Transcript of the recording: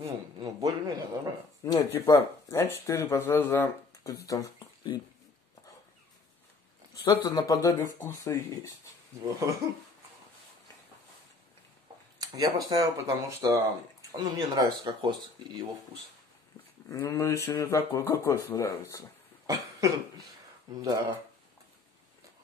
Ну, более-менее нормально. Не, типа, я 4 поставил за какой-то там... Что-то наподобие вкуса есть. Я поставил, потому что, ну, мне нравится кокос и его вкус. Ну, мне еще не такой кокос нравится. Да.